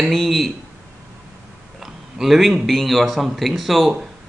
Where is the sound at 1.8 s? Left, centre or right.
Centre.